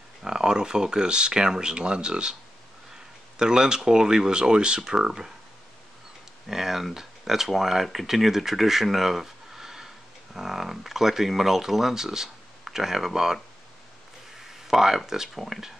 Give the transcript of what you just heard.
autofocus cameras and lenses. Their lens quality was always superb, and that's why I've continued the tradition of collecting Minolta lenses, which I have about 5 at this point.